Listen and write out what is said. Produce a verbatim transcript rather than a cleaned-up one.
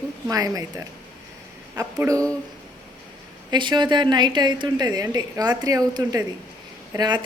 మాయమవుతారు. అప్పుడు యశోద నైట్ అవుతుంటుంది, అంటే రాత్రి అవుతుంటుంది. రాత్రి.